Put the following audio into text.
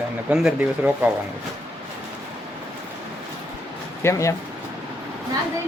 અને 15 દિવસ રોકાવાનું છે. કેમ એમ?